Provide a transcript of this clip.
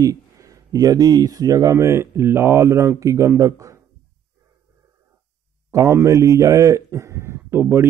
यदि इस जगह में लाल रंग की गंधक काम में ली जाए तो बड़ी।